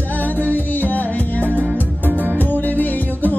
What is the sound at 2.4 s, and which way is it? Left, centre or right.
Music, left.